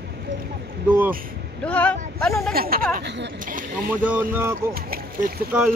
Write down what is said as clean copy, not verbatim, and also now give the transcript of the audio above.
Duha. Duha? Paano naging duha? Amo daw na ako. Physical.